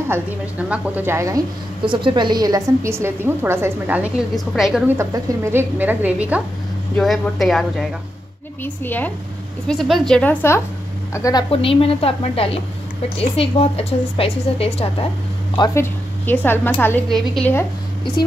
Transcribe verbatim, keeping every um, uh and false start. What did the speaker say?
हल्दी मिर्च नमक वो तो जाएगा ही। तो सबसे पहले ये लहसुन पीस लेती हूँ थोड़ा सा इसमें डालने के लिए, क्योंकि इसको फ्राई करूँगी तब तक फिर मेरे मेरा ग्रेवी का जो है वो तैयार हो जाएगा। मैंने पीस लिया है, इसमें से बस ज़रा सा, अगर आपको नहीं मैंने तो आप मत डालिए, बट इससे एक बहुत अच्छा सा स्पाइसी सा टेस्ट आता है। और फिर ये साल मसाले ग्रेवी के लिए है, इसी।